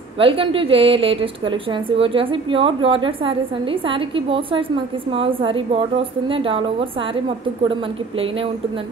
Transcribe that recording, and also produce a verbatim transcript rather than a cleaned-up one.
Welcome to J A latest collections. ఇవి వచ్చేసి pure georgette saris అండి. శారీకి బోత్ సైడ్స్ మనకి స్మాల్ శారీ బార్డర్ వస్తుంది. And all over sari మొత్తం కూడా మనకి ప్లెయినే ఉంటుందండి.